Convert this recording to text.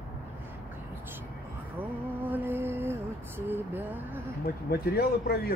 Ключи, пароли у тебя. Материалы проверки.